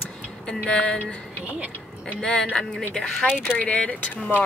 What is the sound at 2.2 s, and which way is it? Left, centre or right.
Speech, left.